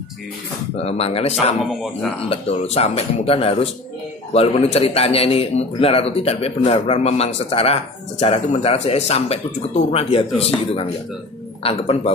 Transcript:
Makanya ngomong kocak. Betul, sampai kemudian harus, walaupun ceritanya ini benar atau tidak, tapi benar-benar memang secara sejarah itu mencatat saya sampai tujuh keturunan dihabisi gitu kan ya. Anggapan bahwa.